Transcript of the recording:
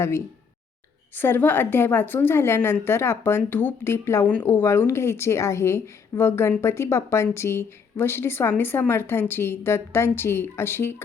सर्व अध्याय वाचून झाल्यानंतर आपण धूप दीप लावून ओवाळून घ्यायचे आहे व गणपती बाप्पांची व श्री स्वामी समर्थांची, दत्तांची अशी.